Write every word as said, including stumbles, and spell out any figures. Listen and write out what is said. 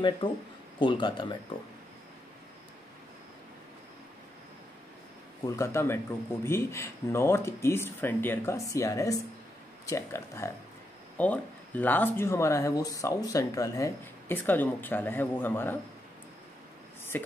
Metro, Kolkata metro. Kolkata metro को भी north east frontier का C R S check करता है। और लास्ट जो हमारा है वो साउथ सेंट्रल है, इसका जो मुख्यालय है वो हमारा।